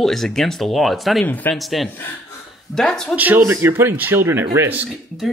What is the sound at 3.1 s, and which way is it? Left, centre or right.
Speech, right.